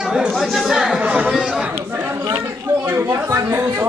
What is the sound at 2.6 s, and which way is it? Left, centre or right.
Speech, right.